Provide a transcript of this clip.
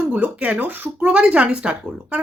গুলো কেন শুক্রবারই journey start করলো? কারণ